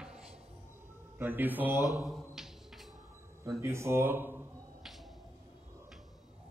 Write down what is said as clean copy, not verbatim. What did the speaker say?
24, 24.